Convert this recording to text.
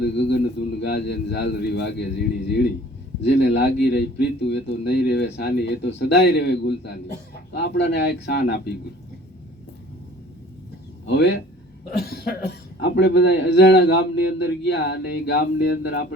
ગગન ધૂન ગાજે ને ઝાલરી વાગે ઝીણી ઝીણી, જેને લાગી રહી પ્રીતુ એ તો નહીં રેવે સાની, એ તો સદાય રેવે ગુલતાની. તો આપણાને આ એક શાન આપી ગયું. હવે આપણે બધા અજાણ્યા ગામની અંદર ગયા અને એ ગામની અંદર આપણે.